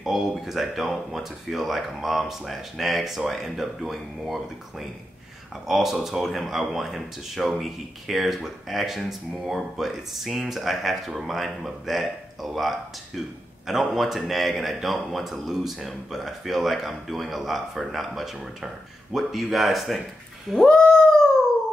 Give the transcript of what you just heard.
Oh, because I don't want to feel like a mom slash nag, so I end up doing more of the cleaning. I've also told him I want him to show me he cares with actions more, but it seems I have to remind him of that a lot too. I don't want to nag and I don't want to lose him, but I feel like I'm doing a lot for not much in return. What do you guys think? Woo!